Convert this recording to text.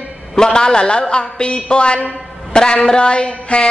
មកដល់ឥឡូវអស់2550។